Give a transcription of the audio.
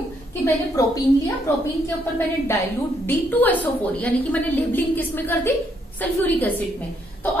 कि मैंने प्रोपीन लिया, प्रोपीन के ऊपर मैंने डाइल्यूट D2SO4, यानी कि मैंने लेबलिंग किसमें कर दी, सल्फ्यूरिक एसिड में। तो।